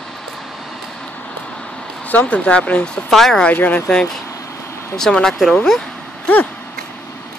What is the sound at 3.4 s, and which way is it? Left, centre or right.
Speech, left.